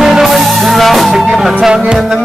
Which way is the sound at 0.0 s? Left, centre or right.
Centre.